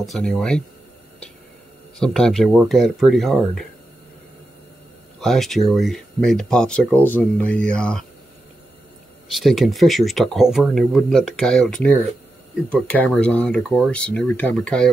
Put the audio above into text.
Anyway, sometimes they work at it pretty hard. Last year we made the pawpsicles and the stinking fishers took over and they wouldn't let the coyotes near it. We put cameras on it, of course, and every time a coyote